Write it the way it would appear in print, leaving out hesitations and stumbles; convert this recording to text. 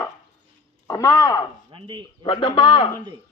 అమ్మా రండమ్మా.